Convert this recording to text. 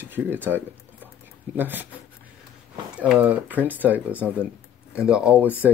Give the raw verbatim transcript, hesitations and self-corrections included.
Security type, uh, Prince type or something, and they'll always say.